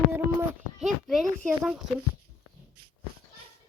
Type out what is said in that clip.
Yorumu hep Veles yazan kim?